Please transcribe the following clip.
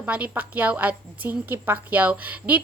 Manny Pacquiao at Jinkee Pacquiao. Dito.